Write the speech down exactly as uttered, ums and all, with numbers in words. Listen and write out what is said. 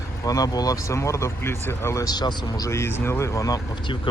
Вона була вся морда в плівці, але з часом вже її зняли, вона автівка.